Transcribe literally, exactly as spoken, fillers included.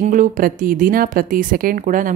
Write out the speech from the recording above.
ತಿಂಗಳು, ಪ್ರತಿ ದಿನ, ಪ್ರತಿ ಸೆಕೆಂಡ್ ಕೂಡ.